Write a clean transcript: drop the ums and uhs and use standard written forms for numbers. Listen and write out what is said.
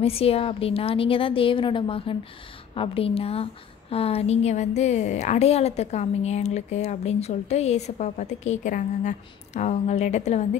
மெசியா அப்படின்னா, நீங்கள் தான் தேவனோட மகன் அப்படின்னா, நீங்கள் வந்து அடையாளத்தை காமிங்க எங்களுக்கு அப்படின்னு சொல்லிட்டு ஏசப்பா பார்த்து கேட்குறாங்கங்க. அவங்கள இடத்துல வந்து.